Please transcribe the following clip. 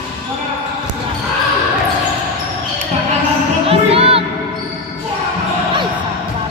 Pasok! Ay!